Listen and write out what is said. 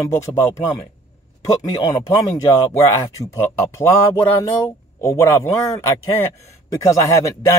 Books about plumbing. Put me on a plumbing job where I have to apply what I know or what I've learned. I can't because I haven't done